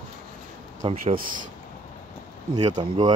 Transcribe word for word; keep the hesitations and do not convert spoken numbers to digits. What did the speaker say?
Там сейчас я там говорю.